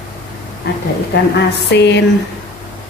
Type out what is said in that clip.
Ada ikan asin.